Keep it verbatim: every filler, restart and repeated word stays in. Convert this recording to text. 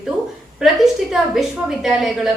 ಪ್ರತಿಷ್ಠಿತ ವಿಶ್ವವಿದ್ಯಾಲಯಗಳ.